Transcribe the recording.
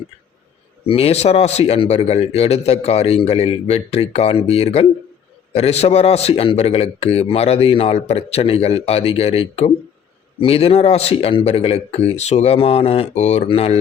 மேசராசி அன்பர்கள் எடுத்த காரியங்களில் வெற்றி காண்பீர்கள். ரிஷபராசி அன்பர்களுக்கு மறதியினால் பிரச்சனைகள் அதிகரிக்கும். மிதுனராசி அன்பர்களுக்கு சுகமான ஓர் நல்ல.